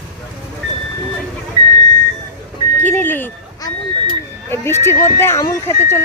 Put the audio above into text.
কি নিলি? এই বৃষ্টির মধ্যে আমুল খেতে চলে।